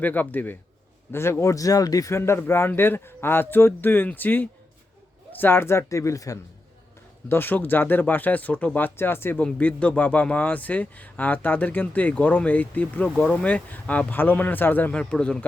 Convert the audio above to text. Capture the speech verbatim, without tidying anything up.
Backup দিবে। দর্শক, original defender ব্র্যান্ডের চোদ্দো ইঞ্চি charger table fan. দর্শক, যাদের বাসায় ছোট বাচ্চা আছে এবং বৃদ্ধ বাবা মা আছে, তাদের কিন্তু এই গরমে, এই তীব্র গরমে ভালো মানের চার্জার ফ্যান প্রয়োজন।